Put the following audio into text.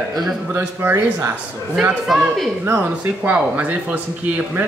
Eu já vou dar um spoilerzaço. O Renato falou. Sabe? Não, eu não sei qual, mas ele falou assim que a primeira